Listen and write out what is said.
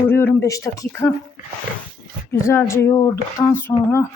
Yoğuruyorum 5 dakika. Güzelce yoğurduktan sonra.